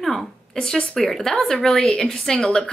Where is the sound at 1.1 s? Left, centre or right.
Centre.